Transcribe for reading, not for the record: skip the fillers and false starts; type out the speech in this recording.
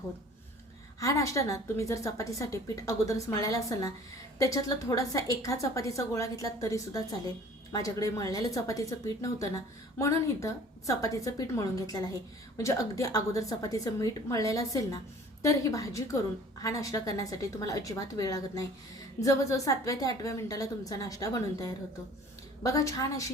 आहोत. हा नाश्ता ना तुम्ही जर चपातीसाठी पीठ अगोदरच मळलेला असेल ना, त्याच्यातला थोडासा एका चपातीचा गोळा घेतला तरीसुद्धा चालेल. माझ्याकडे मळलेलं चपातीचं पीठ नव्हतं ना, म्हणून इथं चपातीचं पीठ मळून घेतलेलं आहे. म्हणजे अगदी अगोदर चपातीचं मीठ मळलेलं असेल ना, तर ही भाजी करून हा नाश्ता करण्यासाठी तुम्हाला अजिबात वेळ लागत नाही. जवळजवळ 7व्या ते 8व्या मिनिटाला तुमचा नाश्ता बनवून तयार होतो. बघा, छान अशी.